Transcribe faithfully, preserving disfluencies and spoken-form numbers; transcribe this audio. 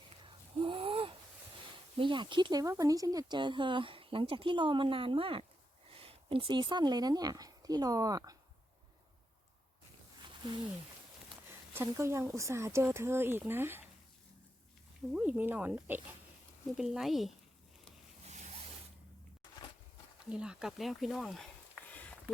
โอ้ไม่อยากคิดเลยว่าวันนี้ฉันจะเจอเธอ หลังจากที่รอมานานมาก เป็น season เลยนะเนี่ย ที่รออะนี่ ฉันก็ยังอุตส่าห์เจอเธออีกนะ อุ้ยมีหนอนด้วยไม่เป็นไร นี่ล่ะกลับแล้วพี่น้อง